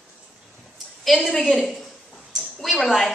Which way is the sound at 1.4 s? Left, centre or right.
Centre.